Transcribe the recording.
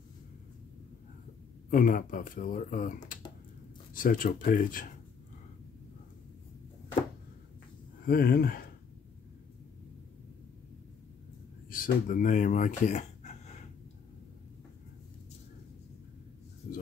Oh, not Bob Feller. Satchel Paige. Then, he said the name, I can't.